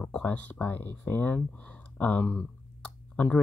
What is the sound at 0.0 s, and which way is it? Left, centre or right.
Speech, centre.